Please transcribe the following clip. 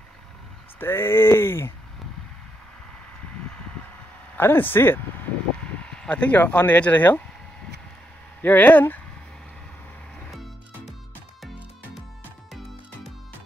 Stay. I didn't see it. I think you're on the edge of the hill. You're in.